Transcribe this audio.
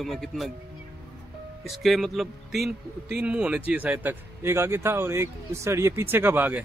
में कितना इसके मतलब तीन मुंह होने चाहिए शायद तक, एक आगे था और एक इस साइड, ये पीछे का भाग है।